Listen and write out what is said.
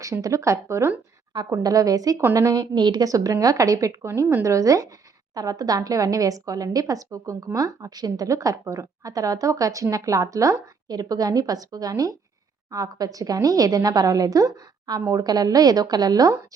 అక్షింతలు, కర్పూరం ఆ కుండలో వేసి కుండని నీట్గా శుభ్రంగా కడిగి పెట్టుకొని ముందు రోజే తర్వాత దాంట్లో ఇవన్నీ వేసుకోవాలండి. పసుపు, కుంకుమ, అక్షింతలు, కర్పూరం. ఆ తర్వాత ఒక చిన్న క్లాత్లో ఎరుపు కానీ పసుపు కానీ ఆకుపచ్చ కానీ ఏదైనా పర్వాలేదు, ఆ మూడు కలర్లో ఏదో కలర్లో.